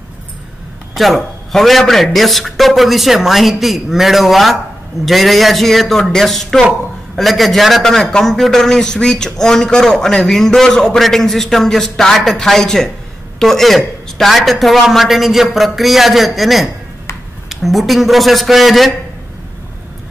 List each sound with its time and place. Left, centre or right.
0.9 s a man's voice: centre